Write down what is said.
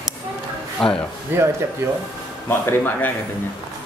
Ayo. Dia accept you. Mau terima nggak katanya?